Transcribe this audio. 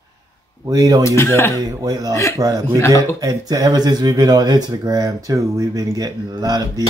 We don't use any weight loss product. We get, and ever since we've been on Instagram too, we've been getting a lot of